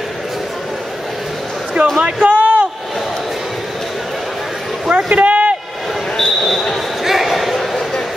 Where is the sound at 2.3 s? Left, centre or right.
Right.